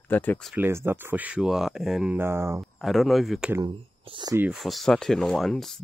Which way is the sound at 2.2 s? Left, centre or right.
Right.